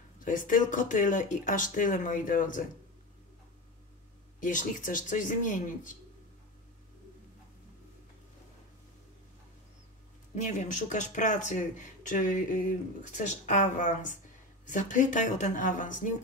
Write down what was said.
To jest tylko tyle i aż tyle, moi drodzy. Jeśli chcesz coś zmienić. Nie wiem, szukasz pracy, czy chcesz awans. Zapytaj o ten awans. Nie.